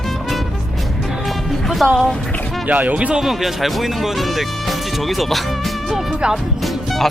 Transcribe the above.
이쁘다. 야, 여기서 보면 그냥 잘 보이는 거였는데 굳이 저기서 봐. 저기 앞에 문이 있어. 아.